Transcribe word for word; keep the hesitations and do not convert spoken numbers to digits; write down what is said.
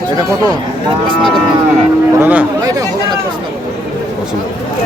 এটা কত? কত না? এটা হবে না, প্রশ্ন। পছন্দ।